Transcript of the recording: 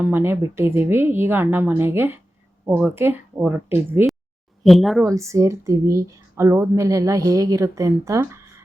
ಮನೆ ಬಿಟ್ಟಿದ್ದೀವಿ. ಈಗ ಅಣ್ಣ ಮನೆಗೆ ಹೋಗೋಕ್ಕೆ ಹೊರಟಿದ್ವಿ. ಎಲ್ಲರೂ ಅಲ್ಲಿ ಸೇರ್ತೀವಿ. ಅಲ್ಲಿ ಹೋದ್ಮೇಲೆಲ್ಲ ಹೇಗಿರುತ್ತೆ ಅಂತ.